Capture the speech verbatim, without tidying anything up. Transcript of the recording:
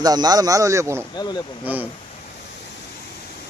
இந்த மேலே மேலே வழியாக போகணும். மேல வழியா போகணும். ம்.